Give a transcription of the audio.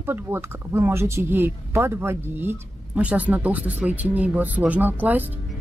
Подводка. Вы можете ей подводить. Но сейчас на толстый слой теней будет сложно класть.